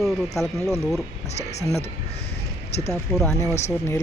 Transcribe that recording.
ತಾಲೂಕಿನಲ್ಲಿ ಒಂದು ಊರು ಅಷ್ಟೇ, ಸಣ್ಣದು. ಚಿತ್ತಾಪುರ, ಆನೆ ಹೊಸೂರು.